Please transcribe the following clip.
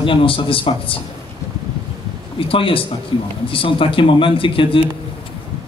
Satysfakcję. I to jest taki moment. I są takie momenty, kiedy